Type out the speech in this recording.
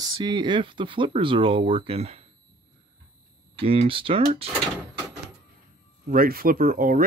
See if the flippers are all working. Game start. Right flipper already.